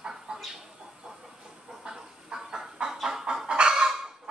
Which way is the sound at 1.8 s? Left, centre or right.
Centre.